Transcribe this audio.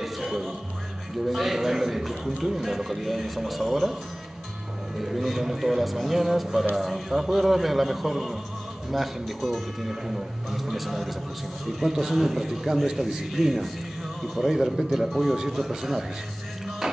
Su juego. Yo vengo entrenando en el Club Juntuy, en la localidad donde estamos ahora. Vengo entrenando todas las mañanas para poder darme la mejor imagen de juego que tiene Puno en este nacional que se aproxima. ¿Y cuántos años practicando esta disciplina? Y por ahí de repente el apoyo de ciertos personajes.